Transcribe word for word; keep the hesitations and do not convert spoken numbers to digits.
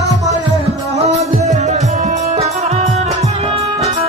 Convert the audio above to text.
আমায় এলো রে।